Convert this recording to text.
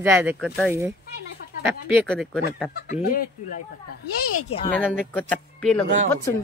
जाए देखो तो ये। Tappi को देखो ना, tappi। ये क्या? Madam देखो tappi लोग बहुत सुंदर।